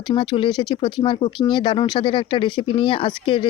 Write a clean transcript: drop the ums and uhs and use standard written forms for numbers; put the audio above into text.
প্রতিমা চলে এসেছি প্রতিমার কুকিংয়ে দারুণ স্বাদের একটা রেসিপি নিয়ে। আজকের।